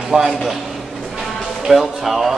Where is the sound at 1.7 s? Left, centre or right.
Centre.